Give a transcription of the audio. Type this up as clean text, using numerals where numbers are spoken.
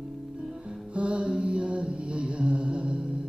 Ay, ay, ay, ay.